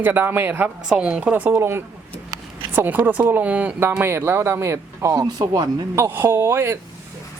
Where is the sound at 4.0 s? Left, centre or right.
Right.